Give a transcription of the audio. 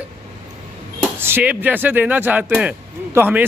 Shape जैसे देना चाहते हैं तो हमेशा।